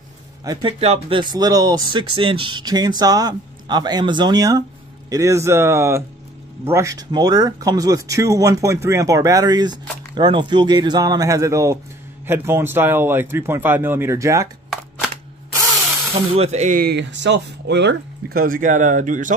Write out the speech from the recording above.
I picked up this little 6-inch chainsaw off Amazonia. It is a brushed motor. Comes with two 1.3 amp hour batteries. There are no fuel gauges on them. It has a little headphone style like 3.5 millimeter jack. Comes with a self-oiler because you gotta do it yourself.